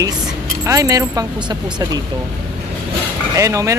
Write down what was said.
Ay, meron pang pusa-pusa dito. Ayan o, meron.